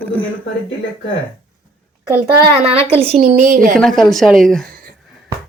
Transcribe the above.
ನೆನಪರಿತಿ ಲೆಕ್ಕ. ಕಲ್ತಾಳ, ನಾನ ಕಲ್ಸಿ ನಿನ್ನೆ ಈಗ. ಈಕನ ಕಲ್ಸಾಳ ಈಗ.